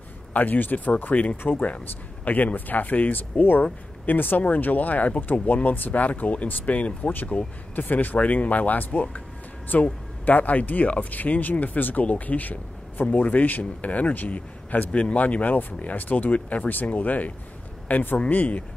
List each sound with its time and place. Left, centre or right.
0.3 s speech: left